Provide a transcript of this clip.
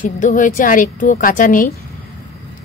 সিদ্ধ হয়েছে আর একটুও কাঁচা নেই।